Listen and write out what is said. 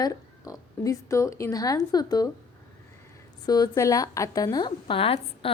दिसतो, इन्हान्स होतो. सो चला आता ना 5.